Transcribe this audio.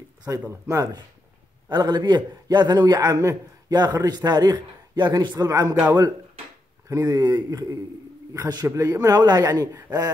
صيدلة، ما بش. الأغلبية يا ثانوية عامة، يا خريج تاريخ، يا كان يشتغل مع مقاول، كان يخشب لي من هؤلاء يعني.